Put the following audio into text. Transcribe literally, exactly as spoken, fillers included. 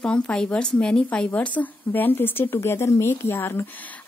From fibres, many fibres when twisted together make yarn.